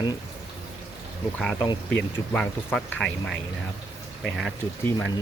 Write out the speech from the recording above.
ลูกค้าต้องเปลี่ยนจุดวางตู้ฟักไข่ใหม่นะครับ ไปหาจุดที่มัน